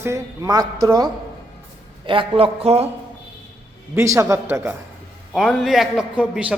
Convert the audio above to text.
মাত্র 1,20,000 টাকা, অনলি 1,20,000।